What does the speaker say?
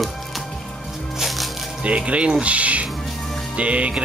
The Grinch. The.